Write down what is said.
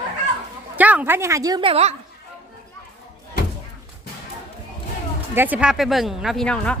จ้องไผนี่หายืมได้บ่ เดี๋ยวสิพาไปเบิ่งเนาะพี่น้องเนาะ